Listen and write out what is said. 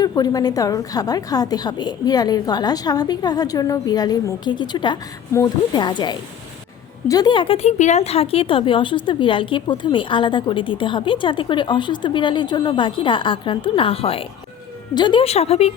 পরিমাণে তরল খাবার খাওয়াতে হবে। বিড়ালের গলা স্বাভাবিক রাখার জন্য বিড়ালের মুখে কিছুটা মধু দেওয়া যায়। যদি একাধিক বিড়াল থাকে তবে অসুস্থ বিড়ালকে প্রথমে আলাদা করে দিতে হবে, যাতে করে অসুস্থ বিড়ালের জন্য বাকিরা আক্রান্ত না হয়। যদিও স্বাভাবিক।